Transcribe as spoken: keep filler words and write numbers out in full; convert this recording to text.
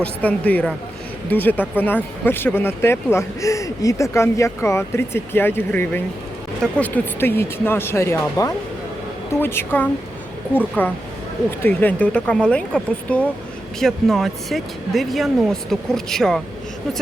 Стандира. Дуже так вона, перше, вона тепла і така м'яка, тридцять п'ять гривень. Також тут стоїть наша ряба, точка, курка. Ух ти, гляньте, отака маленька по сто п'ятнадцять дев'яносто, курча. Ну, це